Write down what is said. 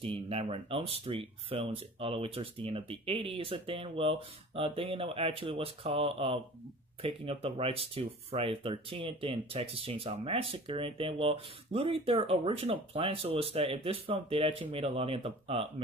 The Nightmare on Elm Street films all the way towards the end of the 80s, and then, well, they ended up actually what's called picking up the rights to Friday the 13th and Texas Chainsaw Massacre, and then, well, literally their original plan so was that if this film did actually made a lot of the